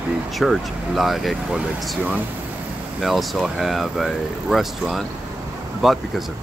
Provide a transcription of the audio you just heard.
The church, La Recolección. They also have a restaurant, but because of